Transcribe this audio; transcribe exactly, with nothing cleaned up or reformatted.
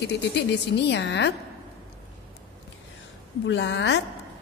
Titik-titik di sini ya. Bulat.